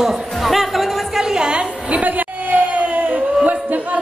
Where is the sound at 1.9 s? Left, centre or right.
Right.